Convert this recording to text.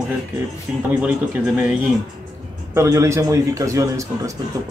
Mujer que pinta muy bonito, que es de Medellín. Pero yo le hice modificaciones con respecto.